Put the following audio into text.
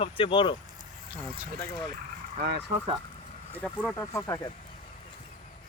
সবচেয়ে বড়। আচ্ছা। এটাকে বলে হ্যাঁ শশা, এটা পুরোটা শশা ক্ষেত।